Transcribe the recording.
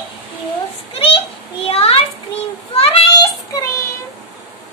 You scream, we all scream for ice cream.